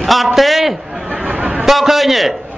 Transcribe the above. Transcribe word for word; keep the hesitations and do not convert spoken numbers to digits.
អត់ទេ។ តើឃើញទេ?